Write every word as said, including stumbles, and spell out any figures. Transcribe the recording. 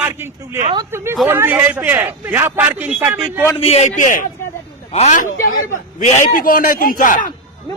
Parking ठेवली आहे? कोण व्हीआयपी आहे या पार्किंग साठी? कोण व्हीआयपी आहे? हा, व्हीआयपी कोण आहे तुमचा?